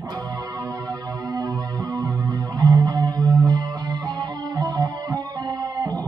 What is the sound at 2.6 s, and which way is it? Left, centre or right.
Music, right.